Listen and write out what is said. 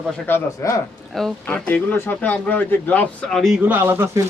পাশে কাজ আছে, হ্যাঁ। ওকে। আর এগুলোর সাথে আমরা ওই যে গ্লাভস আর এইগুলো আলাদা সেল।